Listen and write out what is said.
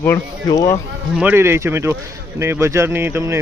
પણ જોવા મળી રહી છે મિત્રો. ને બજારની તમને.